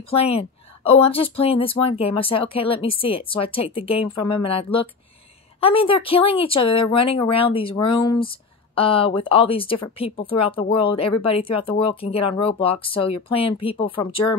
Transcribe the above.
Playing? Oh, I'm just playing this one game. I say, okay, let me see it. So I take the game from him and I look. I mean, they're killing each other. They're running around these rooms with all these different people throughout the world. Everybody throughout the world can get on Roblox. So you're playing people from Germany.